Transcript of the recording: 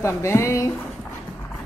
Também.